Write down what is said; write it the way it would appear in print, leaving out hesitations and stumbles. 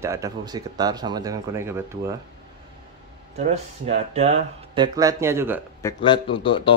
Tidak ada fungsi getar sama dengan Konica B2. Terus nggak ada backlightnya juga, backlight untuk